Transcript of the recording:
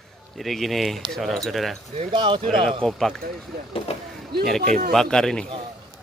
Jadi gini saudara-saudara, mereka kompak nyari kayu bakar ini.